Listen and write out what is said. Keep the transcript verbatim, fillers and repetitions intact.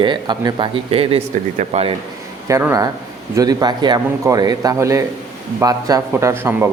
আপনি পাখিকে রেস্টে দিতে পারেন। কেননা যদি পাখি এমন করে তাহলে বাচ্চা ফোটার সম্ভাবনা।